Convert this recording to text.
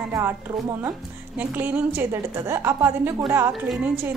എന്റെ art room ഒന്ന് ഞാൻ ക്ലീനിങ് ചെയ്തെടുത്തത്. അപ്പോൾ അതിന്റെ കൂടെ ആ ക്ലീനിങ് ചെയ്യുന്ന